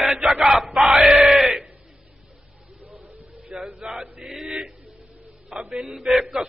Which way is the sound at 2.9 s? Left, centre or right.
Right.